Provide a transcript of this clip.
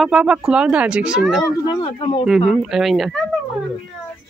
Bak bak bak, kulağı delecek şimdi. Oldu değil mi? Tam orta. Hı hı, aynen.